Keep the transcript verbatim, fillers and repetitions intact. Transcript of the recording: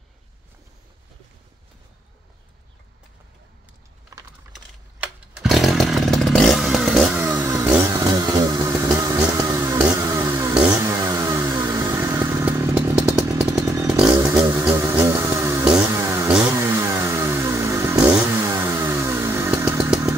(no speech)